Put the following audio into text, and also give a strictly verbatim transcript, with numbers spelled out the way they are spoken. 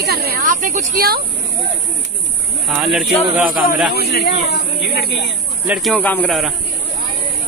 कर रहे हैं, आपने कुछ किया? हाँ, लड़कियों को कराओ काम रहा, लड़कियों को काम करा रहा।